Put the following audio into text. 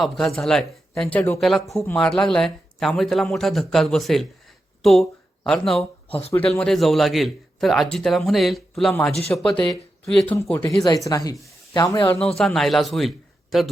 अपघात झालाय, त्यांच्या डोक्याला खूप मार लागलाय, त्यामुळे त्याला मोठा धक्काच बसेल. तो अर्णव हॉस्पिटलमध्ये जाऊ लागेल. तर आजी त्याला म्हणेल, तुला माझी शपथ आहे, तू येथून कुठेही जायचं नाही. त्यामुळे अर्णवचा नाईलाज होईल. तर.